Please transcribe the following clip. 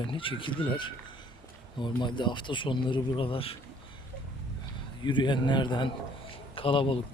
Çekildiler. Normalde hafta sonları buralar yürüyenlerden, kalabalık.